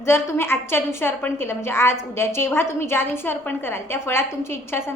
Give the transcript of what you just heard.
जर तुम्ही आजच्या दिवशी अर्पण केलं, म्हणजे आज उद्या जेव्हा तुम्ही ज्या दिवशी अर्पण कराल त्या फळात तुमची इच्छा.